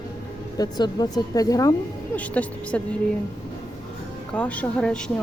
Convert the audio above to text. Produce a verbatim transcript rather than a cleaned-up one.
п'ятсот двадцять п'ять грам, ну, считай, сто п'ятдесят гривень. Каша гречнева.